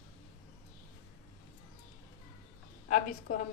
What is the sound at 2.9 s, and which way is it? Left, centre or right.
Speech, left.